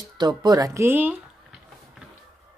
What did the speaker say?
Esto por aquí.